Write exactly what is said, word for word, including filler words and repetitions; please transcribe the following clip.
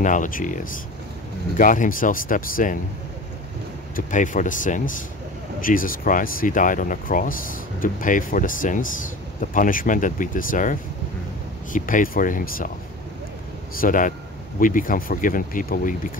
Analogy is. Mm-hmm. God himself steps in to pay for the sins. Jesus Christ, he died on the cross to pay for the sins, the punishment that we deserve. Mm-hmm. He paid for it himself so that we become forgiven people, we become